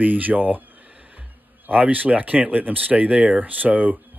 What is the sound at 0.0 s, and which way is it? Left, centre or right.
Speech, right.